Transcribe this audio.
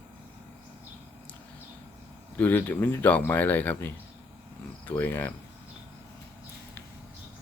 ดูดิมันดอกไม้อะไรครับนี่ สวยงาม